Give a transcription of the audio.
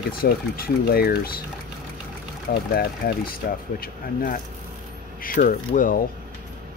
Could sew through two layers of that heavy stuff, which I'm not sure it will.